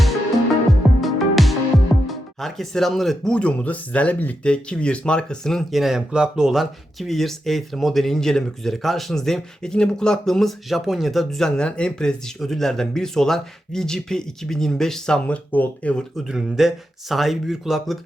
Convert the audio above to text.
Herkese selamlar. Evet, bu videomuzda sizlerle birlikte Kiwi Ears markasının yeni IEM kulaklığı olan Kiwi Ears Aether modelini incelemek üzere karşınızdayım. Evet, yine bu kulaklığımız Japonya'da düzenlenen en prestijli ödüllerden birisi olan VGP 2025 Summer Gold Award ödülünün de sahibi bir kulaklık.